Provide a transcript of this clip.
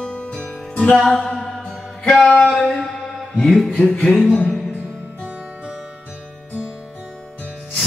流れゆく雲。